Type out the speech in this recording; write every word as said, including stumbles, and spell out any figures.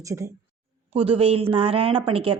Puthuvayil Narayana Panicker.